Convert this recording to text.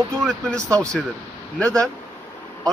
Kontrol etmenizi tavsiye ederim. Neden?